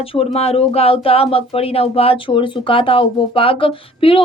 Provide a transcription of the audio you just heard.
છોડમાં રોગ આવતા મગફળીના ઊભા છોડ સુકાતા ઊભો પાક પીળો.